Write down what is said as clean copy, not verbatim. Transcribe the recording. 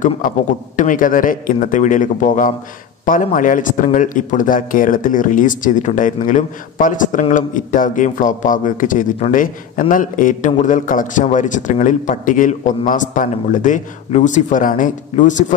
അപ്പോൾ ഒട്ടുമിക്കാതെ ഇന്നത്തെ വീഡിയോയിലേക്ക് പോകാം. പല മലയാള ചിത്രങ്ങൾ ഇപ്പോഴിതാ കേരളത്തിൽ റിലീസ് ചെയ്തിട്ടുണ്ടായിരുന്നെങ്കിലും പല ചിത്രങ്ങളും ഹിറ്റാവുകയും ഫ്ലോപ്പാവുകയൊക്കെ ചെയ്തിട്ടുണ്ട്. എന്നാൽ ഏറ്റവും കൂടുതൽ കളക്ഷൻ വാരിയ ചിത്രങ്ങളിൽ പട്ടികയിൽ ഒന്നാം സ്ഥാനമുള്ളത് ലൂസിഫറാണ്. ലൂസിഫർ.